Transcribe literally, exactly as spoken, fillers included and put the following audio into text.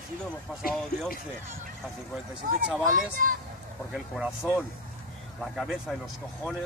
Hemos pasado de once a cincuenta y siete chavales porque el corazón, la cabeza y los cojones.